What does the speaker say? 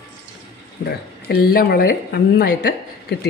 എല്ലാം വളരെ നന്നായിട്ട് കിട്ടി.